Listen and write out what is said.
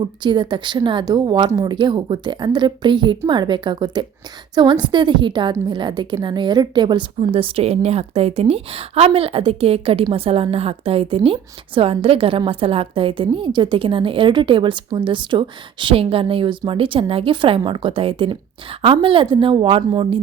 ಮುಚ್ಚಿದ ತಕ್ಷಣ ಅದು ವಾರ್ಮ್ ಮೋಡ್ಗೆ ಹೋಗುತ್ತೆ, ಅಂದರೆ ಪ್ರೀ ಹೀಟ್ ಮಾಡಬೇಕಾಗುತ್ತೆ. ಸೊ ಒನ್ಸ್ ಅದು ಹೀಟ್ ಆದಮೇಲೆ ಅದಕ್ಕೆ ನಾನು 2 ಟೇಬಲ್ ಸ್ಪೂನ್ದಷ್ಟು ಎಣ್ಣೆ ಹಾಕ್ತಾಯಿದ್ದೀನಿ. ಆಮೇಲೆ ಅದಕ್ಕೆ ಕಡಿ ಮಸಾಲಾನ ಹಾಕ್ತಾಯಿದ್ದೀನಿ. ಸೊ ಅಂದರೆ ಗರಂ ಮಸಾಲ ಹಾಕ್ತಾಯಿದ್ದೀನಿ. ಜೊತೆಗೆ ನಾನು 2 ಟೇಬಲ್ ಸ್ಪೂನ್ದಷ್ಟು ಶೇಂಗಾನ ಯೂಸ್ ಮಾಡಿ ಚೆನ್ನಾಗಿ ಫ್ರೈ ಮಾಡ್ಕೋತಾ ಇದ್ದೀನಿ. ಆಮೇಲೆ ಅದನ್ನು ವಾರ್ಮ್ ಮೋಡ್ನಿಂದ.